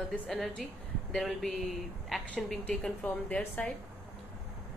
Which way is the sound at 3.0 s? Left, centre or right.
Left.